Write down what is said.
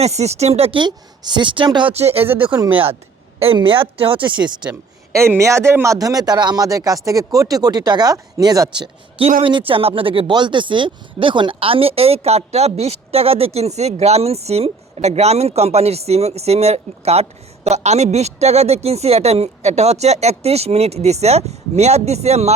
সিস্টেমটা কি? সিস্টেমটা হচ্ছে এই যে দেখুন মেয়াদ, এই মেয়াদটা হচ্ছে সিস্টেম। এই মেয়াদের মাধ্যমে তারা আমাদের কাছ থেকে কোটি কোটি টাকা নিয়ে যাচ্ছে। কিভাবে নিচ্ছে আমি আপনাদেরকে বলতেছি। দেখুন, আমি এই কার্ডটা 20 টাকা দিয়ে কিনছি, গ্রামীণ সিম, এটা গ্রামীণ কোম্পানির সিমের কার্ড। তো আমি 20 টাকা দিয়ে কিনছি, এটা হচ্ছে 31 মিনিট দিছে, মেয়াদ দিছে।